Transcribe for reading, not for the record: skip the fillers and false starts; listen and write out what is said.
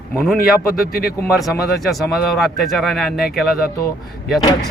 म्हणून या पद्धतीने कुंभार समाजाच्या समाजावर अत्याचार आणि अन्याय केला जातो. याचा.